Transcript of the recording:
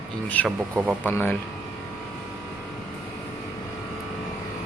Інша бокова панель.